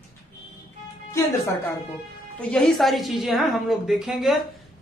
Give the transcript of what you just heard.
केंद्र सरकार को। तो यही सारी चीजें हैं, हम लोग देखेंगे।